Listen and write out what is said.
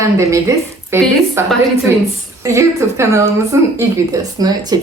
Ben de Melis ve biz Bahri Twins. YouTube kanalımızın ilk videosunu çekiyoruz.